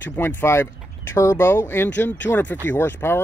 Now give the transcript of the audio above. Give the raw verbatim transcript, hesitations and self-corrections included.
two point five turbo engine, two hundred fifty horsepower.